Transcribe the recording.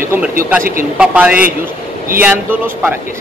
Me he convertido casi que en un papá de ellos, guiándolos para que